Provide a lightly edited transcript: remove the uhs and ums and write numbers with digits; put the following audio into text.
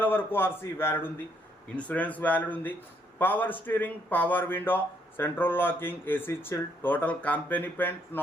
వరకు RC valid ఉంది, insurance valid ఉంది. Power steering, power window, central locking, AC chill, total company paint.